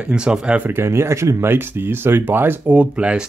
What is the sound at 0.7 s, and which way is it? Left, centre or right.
Speech, right.